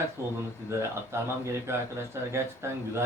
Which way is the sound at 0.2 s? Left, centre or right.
Right.